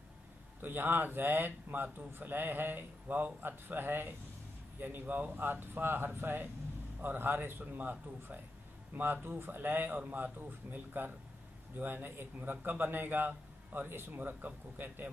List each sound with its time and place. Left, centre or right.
0.6 s a man's voice: right